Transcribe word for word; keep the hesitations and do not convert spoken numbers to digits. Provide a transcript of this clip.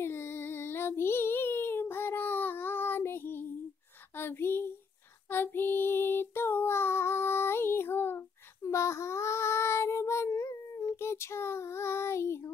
अभी भरा नहीं, अभी अभी तो आई हो, बहार बन के छाई हो।